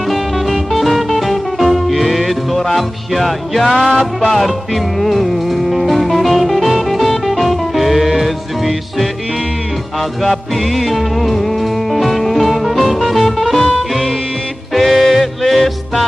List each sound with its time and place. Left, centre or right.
0.1 s music: centre
10.2 s music: centre
14.7 s music: centre